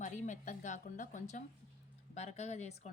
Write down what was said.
మరీ మెత్తగా కాకుండా కొంచెం బరకగా చేసుకోండి.